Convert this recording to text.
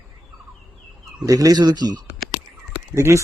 দেখলেই শুধু কি দেখলি।